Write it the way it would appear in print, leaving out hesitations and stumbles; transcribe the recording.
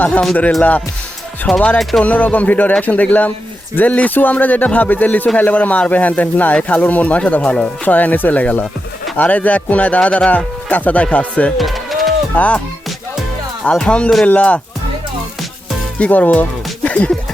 আলহামদুলিল্লাহ, সবার একটা অন্যরকম ভিডিও রিয়াকশন দেখলাম যে লিচু আমরা যেটা ভাবি যে লিচু খাইলে পরে মারবে হ্যান ত্যান, না, এই খালুর মন মাসে তো ভালো, সরাই নিয়ে চলে গেল। আর এই যে এক কোনায় দাঁড়া দাঁড়া কাঁচা তাই খাচ্ছে। আলহামদুলিল্লাহ, কি করব।